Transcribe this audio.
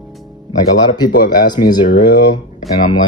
Like, a lot of people have asked me, is it real? And I'm like,